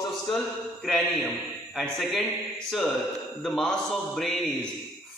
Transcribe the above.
Of skull, cranium. And second, sir, the mass of brain is